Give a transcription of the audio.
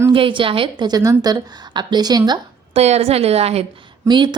घ्यायचे आहेत. त्याच्यानंतर आपल्या शेंगा तयार झालेल्या आहेत. मी इथं.